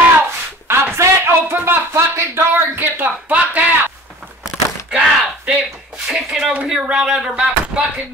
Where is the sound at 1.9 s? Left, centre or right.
Right.